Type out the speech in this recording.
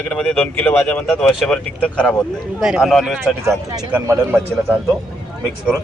मध्ये 2 किलो भाज्या बनतात, वर्षभर टिकतं, खराब होत नाही. हा नॉनव्हेजसाठी चालतो, चिकन, मटन, मच्छीला चालतो, मिक्स करून.